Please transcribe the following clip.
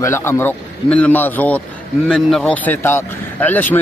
على امره من المازوت من الروسيطه، علاش ما.